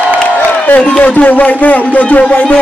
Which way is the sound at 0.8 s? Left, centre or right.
Left.